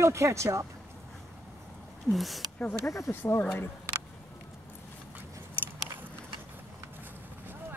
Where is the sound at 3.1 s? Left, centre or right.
Left.